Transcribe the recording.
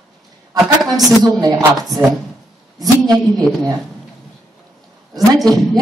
А как вам сезонные акции? Зимняя и летняя. Знаете, я